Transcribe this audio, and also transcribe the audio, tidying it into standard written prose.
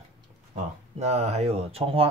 啊，那还有葱花。